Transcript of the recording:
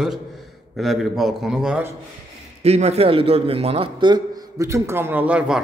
Belə bir balkonu var. Qiyməti 54 min manatdır. Bütün kommunallar var.